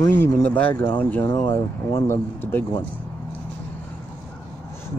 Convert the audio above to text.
Dream in the background, you know, I won the big one.